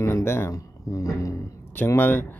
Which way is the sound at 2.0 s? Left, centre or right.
Left.